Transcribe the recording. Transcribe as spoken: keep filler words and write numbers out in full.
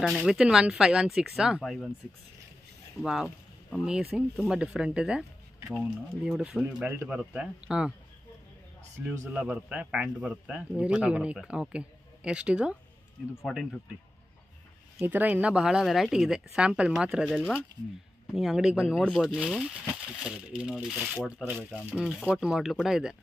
Within one five one six. Five one six. Wow, amazing. ತುಂಬ different ಇದೆ. Gown. Beautiful. Belt ಬರುತ್ತೆ. ಹಾಂ. Sleeves ಎಲ್ಲ ಬರುತ್ತೆ, ಪ್ಯಾಂಟ್ ಬರುತ್ತೆ. ದುಪಟ್ಟ ಬರುತ್ತೆ. Very unique. Okay, ಎಷ್ಟಿದು? ಇದು ಫೋರ್ಟೀನ್ ಫಿಫ್ಟಿ. ಈ ಥರ ಇನ್ನೂ ಬಹಳ ವೆರೈಟಿ ಇದೆ. ಸ್ಯಾಂಪಲ್ ಮಾತ್ರ ಅದಲ್ವಾ? ಹ್ಮ್. ನೀವು ಅಂಗಡಿಗೆ ಬಂದು ನೋಡ್ಬೋದು ನೀವು. ಸೂಪರ್ ಇದೆ. ಇದು ನೋಡಿ, ಈ ಥರ ಕೋಟ್ ಥರ ಬೇಕಾ ಅಂತ. ಹ್ಞೂ, ಕೋಟ್ ಮಾಡಲು ಕೂಡ ಇದೆ.